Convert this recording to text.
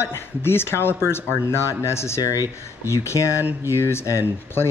These calipers are not necessary. You can use, and plenty